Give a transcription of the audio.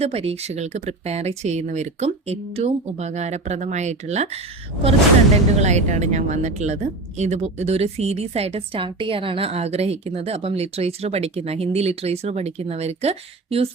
പരീക്ഷകൾക്ക് പ്രിപ്പയർ ചെയ്യുന്നവർക്കും ഏറ്റവും ഉപകാരപ്രദമായിട്ടുള്ള കുറച്ച് കണ്ടന്റുകളായിട്ടാണ് ഞാൻ വന്നിട്ടുള്ളത്. ഇതൊരു സീരീസ് ആയിട്ട് സ്റ്റാർട്ട് ചെയ്യാനാണ് ആഗ്രഹിക്കുന്നത്. അപ്പം ലിറ്ററേച്ചർ പഠിക്കുന്ന, ഹിന്ദി ലിറ്ററേച്ചർ പഠിക്കുന്നവർക്ക്.